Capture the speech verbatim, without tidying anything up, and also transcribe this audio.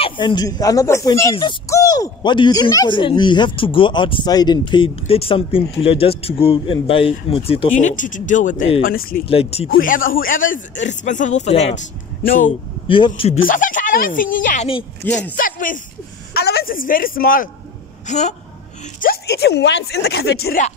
And another point is, the school. What do you think? Imagine. We have to go outside and pay thirty something pula just to go and buy motseto. You need to, to deal with that, eh, honestly. Like T P. Whoever whoever is responsible for yeah. that. No. So you have to do. So allowance. Yes. Start with allowance is very small. Huh? Just eating once in the cafeteria.